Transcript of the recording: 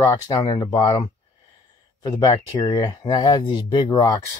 Rocks down there in the bottom for the bacteria. And I added these big rocks.